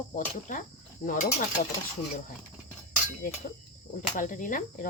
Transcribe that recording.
কতটা নরম আর কতটা সুন্দর হয়। দেখুন, উল্টে পাল্টে নিলাম।